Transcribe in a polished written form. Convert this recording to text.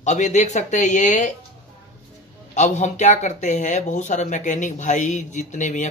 अब ये देख सकते हैं, ये अब हम क्या करते हैं, बहुत सारे मैकेनिक भाई जितने भी हैं।